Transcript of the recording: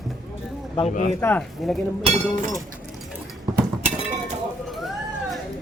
Bangketa, nilagyan ng inodoro.